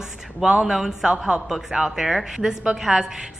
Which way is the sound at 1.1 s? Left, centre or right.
Centre.